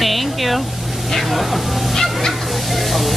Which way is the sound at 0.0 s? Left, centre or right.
Centre.